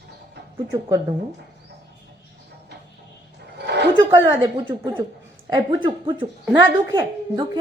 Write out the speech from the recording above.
પૂચુક કરી દઉં હું. પૂચુક કરવા દે, પૂચુક પૂચુક, એ પૂચુક પૂચુક. ના દુખે દુખે.